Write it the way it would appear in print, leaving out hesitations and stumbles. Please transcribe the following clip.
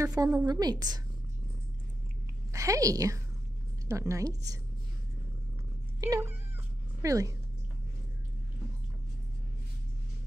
Your former roommates. Hey, not nice. No, really.